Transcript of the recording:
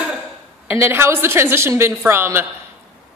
And then how has the transition been from